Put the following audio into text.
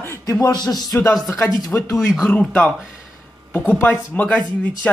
Ты можешь сюда заходить в эту игру там, покупать в магазине.